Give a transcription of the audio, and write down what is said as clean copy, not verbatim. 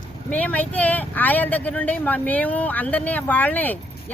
మేమైతే ఆయాల దగ్గర నుండి మేము అందరినీ వాళ్ళని.